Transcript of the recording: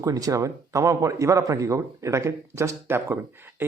করে নিচে নামবেন। নামার পর এবার আপনার কী করবেন, এটাকে জাস্ট ট্যাপ করবেন। এই।